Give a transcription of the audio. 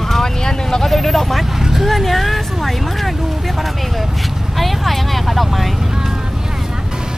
เอาอันนี้อันนึงเราก็จะไปดูดอกไม้คืออันเนี้ยสวยมากดูพี่เขาทำเองเลย อันนี้ขายยังไงอะคะดอกไม้ มีหลายราคา